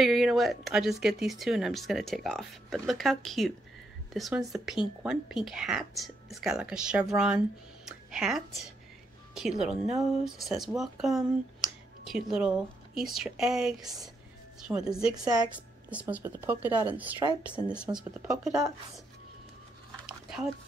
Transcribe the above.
Figure, you know what? I'll just get these two and I'm just gonna take off. But look how cute. This one's the pink one, pink hat. It's got like a chevron hat. Cute little nose. It says welcome. Cute little Easter eggs. This one with the zigzags. This one's with the polka dot and the stripes, and this one's with the polka dots. Look how